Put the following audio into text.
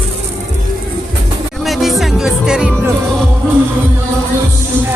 Görmediysen göstereyim, dur.